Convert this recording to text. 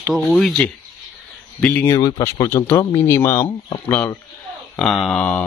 তো ওই যে বিল্ডিংয়ের ওই পাশ পর্যন্ত মিনিমাম আপনার।